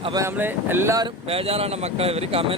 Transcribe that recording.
അപ്പൊ നമ്മള് എല്ലാവരും ബേജാറാണ് മക്കളെ. ഇവർ കമന്റ്.